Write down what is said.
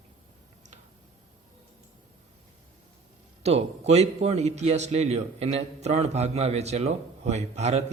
તો કોઈ પણ ઇતિહાસ લઈ લ્યો, એને ત્રણ ભાગમાં વહેંચેલો હોય. ભારતના.